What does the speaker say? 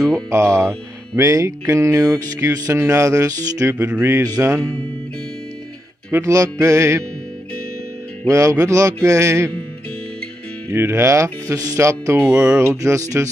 You are. Make a new excuse, another stupid reason. Good luck, babe. Well, good luck, babe. You'd have to stop the world just to